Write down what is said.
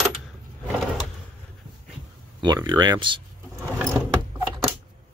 One of your amps.